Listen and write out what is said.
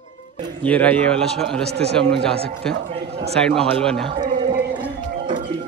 ये रहा, ये वाला रास्ते से हम लोग जा सकते हैं। साइड में हॉल वन है।